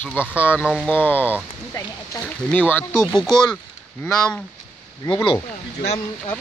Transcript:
Subhanallah. Ini waktu pukul 6.50. 6 apa?